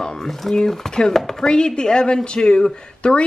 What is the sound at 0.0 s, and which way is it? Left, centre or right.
Speech, centre.